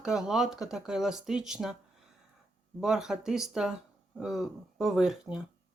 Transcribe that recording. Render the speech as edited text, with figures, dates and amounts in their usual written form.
Гладка, така еластична, бархатиста поверхня.